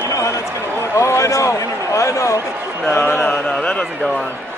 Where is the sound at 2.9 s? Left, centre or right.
Left.